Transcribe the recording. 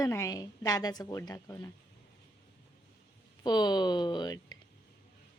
नाही, दादाचं पोट दाखव ना. पोट.